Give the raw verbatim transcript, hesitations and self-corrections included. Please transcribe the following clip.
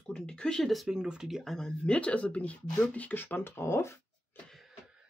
Gut in die Küche, deswegen durfte die einmal mit. Also bin ich wirklich gespannt drauf.